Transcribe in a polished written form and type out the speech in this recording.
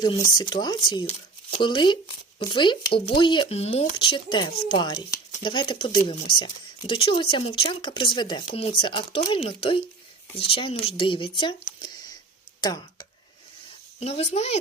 Дивимось ситуацію, коли ви обоє мовчите в парі. Давайте подивимося, до чого ця мовчанка призведе. Кому це актуально, той, звичайно ж, дивиться. Так. Ну, ви знаєте,